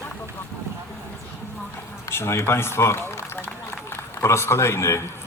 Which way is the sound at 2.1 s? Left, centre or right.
Left.